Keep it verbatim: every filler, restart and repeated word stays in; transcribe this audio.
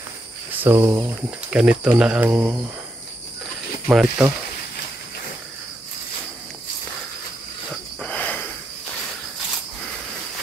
So ganito na ang mga ito.